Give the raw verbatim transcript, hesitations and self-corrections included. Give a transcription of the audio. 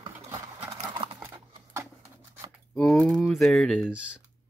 Ooh, there it is.